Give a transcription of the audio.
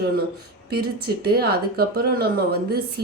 பிரிச்சுட்டு அதுக்கப்புறம் நம்ம வந்து.